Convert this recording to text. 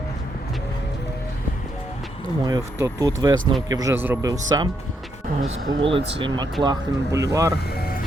Думаю, хто тут, висновки вже зробив сам. Ось по вулиці Маклахлін Бульвар.